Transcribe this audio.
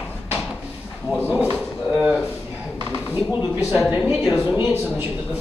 Вот, ну, не буду писать для медиа, разумеется, значит, это.